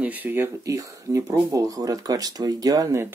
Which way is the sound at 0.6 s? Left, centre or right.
Right.